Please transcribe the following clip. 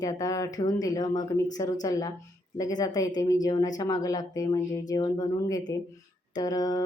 ते आता ठेवून दिलं. मग मिक्सर उचलला. लगेच आता इथे मी जेवणाच्या मागं लागते, म्हणजे जेवण बनवून घेते. तर.